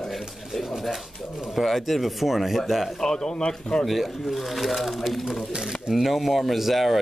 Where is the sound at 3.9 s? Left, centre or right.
Centre.